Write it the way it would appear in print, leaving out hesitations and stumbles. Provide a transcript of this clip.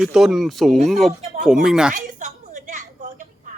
ต้นสูงกว่าผมอีกนะ ขายอยู่20,000เนี่ยบอกจะไม่ขาย